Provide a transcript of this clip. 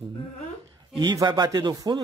E vai bater no fundo?